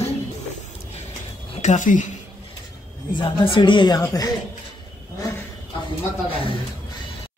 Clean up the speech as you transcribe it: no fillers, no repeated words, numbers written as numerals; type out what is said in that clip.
काफ़ी ज़्यादा सीढ़ी है यहाँ पे।